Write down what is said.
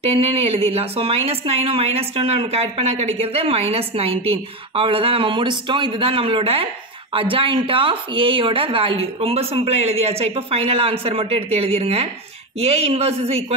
10ன்னு எழுதிடலாம். ஸோ -9உம் -10 நமக்கு ஆட் பண்ணால் கிடைக்கிறது -19. அவ்வளோதான், நம்ம முடிச்சிட்டோம். இதுதான் நம்மளோட அட்ஜாயிண்ட் ஆஃப் ஏயோட வேல்யூ. ரொம்ப சிம்பிளாக எழுதியாச்சா? இப்போ ஃபைனல் ஆன்சர் மட்டும் எடுத்து எழுதிருங்க. A inverse is equal.